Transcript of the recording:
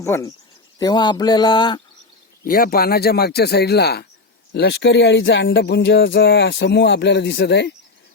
पण तेव्हा आपल्याला या पानाच्या मागच्या साईडला लष्करी अळीचा अंडपुंजाचा समूह आपल्याला दिसत आहे.